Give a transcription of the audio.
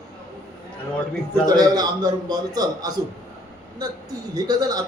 आनी हॉटमिक्स कुडचड्या वयलो आमदार म्हणपाक चल आसूं ना, ती ही गजाल.